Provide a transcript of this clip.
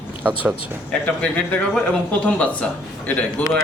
আচ্ছা আচ্ছা। একটা প্রেগনেন্ট দেখাবো এবং প্রথম বাচ্চা, এটাই গরু।